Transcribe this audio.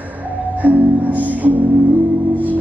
And my skin is